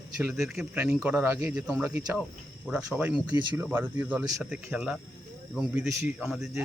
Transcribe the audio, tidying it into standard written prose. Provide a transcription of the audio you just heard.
ছেলেদেরকে ট্রেনিং করার আগে যে তোমরা কি চাও, ওরা সবাই মুখিয়েছিল ভারতীয় দলের সাথে খেলা এবং বিদেশি আমাদের যে।